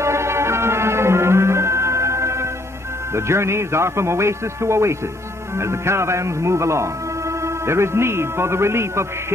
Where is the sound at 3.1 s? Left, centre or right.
Right.